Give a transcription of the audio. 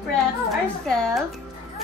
Prep ourselves.